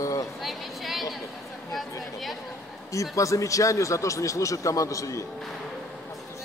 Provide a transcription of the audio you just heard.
Замечание за захват за одежду. И по замечанию за то, что не слушают команду судьи.